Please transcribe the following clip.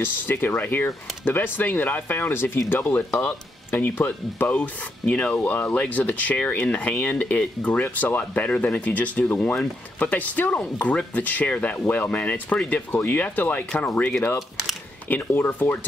Just stick it right here. The best thing that I found is if you double it up and you put both, you know, legs of the chair in the hand, it grips a lot better than if you just do the one. But they still don't grip the chair that well, man. It's pretty difficult. You have to, like, kind of rig it up in order for it to